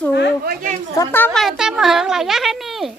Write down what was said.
สู สต็อปไว้แต่เมื่อเหิงล่ะ ยายฮันนี่